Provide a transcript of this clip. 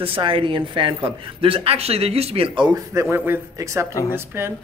Society and Fan Club. There used to be an oath that went with accepting this pin.